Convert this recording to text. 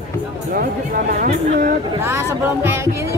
Lama amat. Nah, sebelum kayak gini.